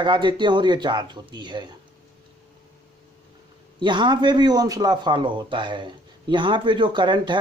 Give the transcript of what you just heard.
लगा देते हैं और ये चार्ज होती है। यहाँ पे भी Ohm's law follow होता है। यहाँ पे जो करंट है।